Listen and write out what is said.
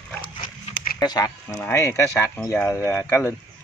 Cá sặc hồi nãy cá sặc, giờ cá linh.